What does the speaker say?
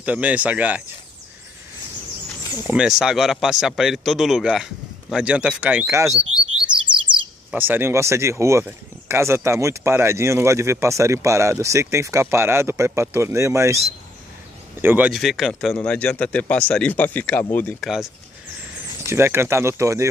Também, Sagatti. Vou começar agora a passear pra ele em todo lugar. Não adianta ficar em casa. Passarinho gosta de rua, velho. Em casa tá muito paradinho, eu não gosto de ver passarinho parado. Eu sei que tem que ficar parado pra ir pra torneio, mas eu gosto de ver cantando. Não adianta ter passarinho pra ficar mudo em casa. Se tiver cantar no torneio,